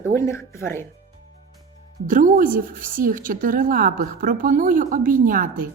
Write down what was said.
Тварин. Друзів всіх чотирилапих пропоную обійняти.